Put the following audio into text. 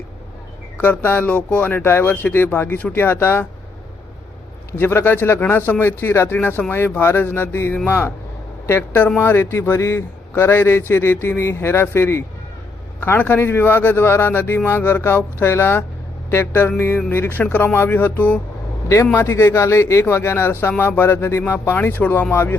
કરતા લોકો અને ડ્રાઈવર છે તે ભાગી છૂટ્યા હતા. જે પ્રકારે છેલ્લા ઘણા સમયથી રાત્રિના સમયે ભારજ નદીમાં ટ્રેક્ટરમાં રેતી ભરી કરાઈ રહી છે રેતીની હેરાફેરી. ખાણ ખનીજ વિભાગ દ્વારા નદીમાં ગરકાવ થયેલા ટ્રેક્ટરની નિરીક્ષણ કરવામાં આવ્યું હતું. ડેમમાંથી ગઈકાલે 1 વાગ્યાના અરસામાં ભારત નદીમાં પાણી છોડવામાં આવ્યું.